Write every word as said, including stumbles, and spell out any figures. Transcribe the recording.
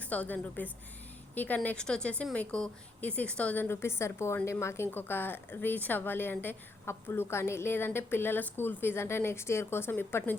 Thousand rupees. ఇక next వచ్చేసి మీకు ఈ six thousand rupees సరిపోవండి మాకు ఇంకొక రీచ్ అవ్వాలి అంటే అప్పులు కానీ, లేదంటే పిల్లల స్కూల్ ఫీజు అంటే నెక్స్ట్ ఇయర్ కోసం ఇప్పటి నుంచి.